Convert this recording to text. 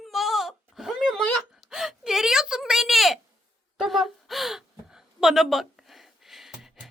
Ma. Olmuyor manyak. Geriyorsun beni. Tamam. Bana bak.